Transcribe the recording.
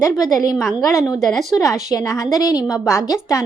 ಸಂದರ್ಭದಲ್ಲಿ ಮಂಗಳನು ಧನಸ್ಸು ರಾಶಿಯನ್ನ, ಅಂದರೆ ನಿಮ್ಮ ಭಾಗ್ಯಸ್ಥಾನ.